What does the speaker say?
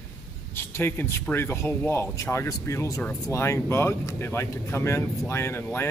Take and spray the whole wall. Chagas beetles are a flying bug. They like to come in, fly in and land.